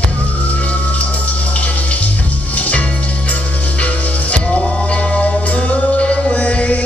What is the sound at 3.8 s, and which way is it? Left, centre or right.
Music, left.